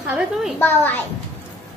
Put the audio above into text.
খাবে তুমি? বাবাই।